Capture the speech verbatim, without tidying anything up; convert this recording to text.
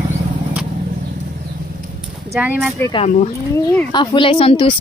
जाने मात्रै काम हो, आफूलाई सन्तुष्ट।